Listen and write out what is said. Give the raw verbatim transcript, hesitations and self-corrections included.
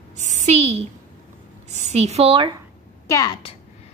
C. C for cat.